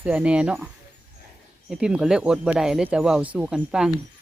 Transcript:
เชื่อแน่เนาะ แม่พิมพ์ก็เลยอดบ่ได้เลยจะเว้าสู่กันฟัง